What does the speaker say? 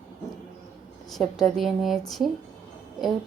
শেপটা দিয়ে নিয়েছি। এর।